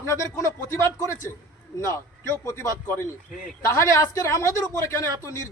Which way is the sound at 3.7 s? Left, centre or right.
Left.